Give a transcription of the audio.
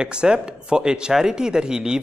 Except for a charity that he leaves.